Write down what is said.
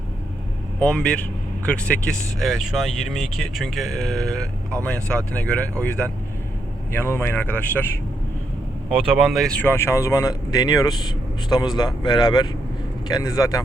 11.48, evet, şu an 22 çünkü Almanya saatine göre, o yüzden yanılmayın arkadaşlar. Otobandayız şu an, şanzımanı deniyoruz ustamızla beraber. Kendi zaten.